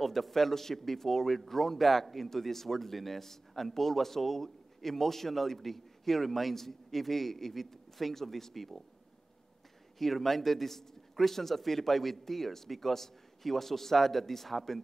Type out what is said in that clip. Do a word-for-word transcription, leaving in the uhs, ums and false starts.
Of the fellowship before were drawn back into this worldliness. And Paul was so emotional if the, he reminds, if he, if he thinks of these people. He reminded these Christians at Philippi with tears because he was so sad that this happened.